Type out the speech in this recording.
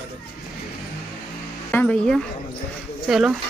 भैया चलो।